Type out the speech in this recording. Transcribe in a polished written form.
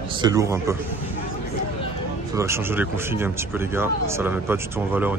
C'est lourd un peu. Faudrait changer les configs un petit peu les gars. Ça la met pas du tout en valeur au